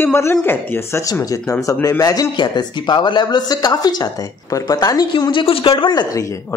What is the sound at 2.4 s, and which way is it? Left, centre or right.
Speech, left.